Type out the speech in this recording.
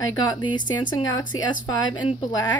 I got the Samsung Galaxy S5 in black.